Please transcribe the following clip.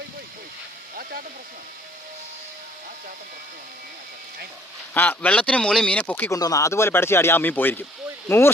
ആ വെള്ളത്തിന് മുകളിൽ മീനെ പൊക്കി കൊണ്ടുവന്ന അതുപോലെ പിടച്ച് ചാടി ആ മീൻ പോയിരിക്കും. 100.